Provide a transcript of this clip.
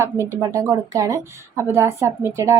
Submit button കൊടുക്കുകയാണ്. അപ്പോൾ ഇതാ സബ്മിറ്റഡ്.